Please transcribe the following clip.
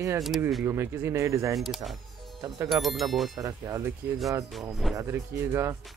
अगली वीडियो में किसी नए डिज़ाइन के साथ। तब तक आप अपना बहुत सारा ख्याल रखिएगा, दुआओं में याद रखिएगा।